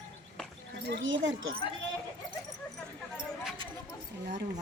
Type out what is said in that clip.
வெளியே தான் இருக்கேன். எல்லாரும்.